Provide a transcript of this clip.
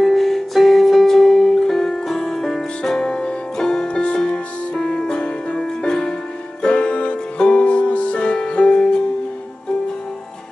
這分鐘卻掛念誰？我會說是唯獨你，不可失去。